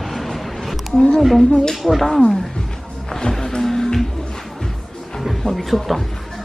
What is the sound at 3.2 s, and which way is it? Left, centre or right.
Music, centre.